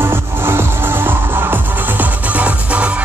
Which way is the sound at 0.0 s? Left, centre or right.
Right.